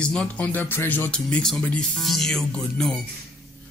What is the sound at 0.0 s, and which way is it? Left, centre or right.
Speech, centre.